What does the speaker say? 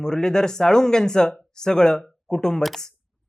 मुरलीधर साळुंकेंचं सगळं कुटुंबच.